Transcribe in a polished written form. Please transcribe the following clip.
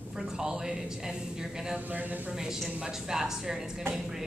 For college, and you're gonna learn the information much faster, and it's gonna be engraved.